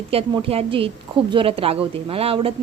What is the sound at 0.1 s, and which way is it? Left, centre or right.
Speech, right.